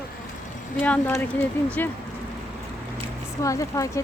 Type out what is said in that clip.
Bir anda hareket edince İsmail de fark.